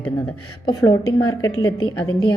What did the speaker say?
കിട്ടുന്നത്. അപ്പോൾ ഫ്ലോട്ടിംഗ് മാർക്കറ്റിലെത്തി അതിന്റെ.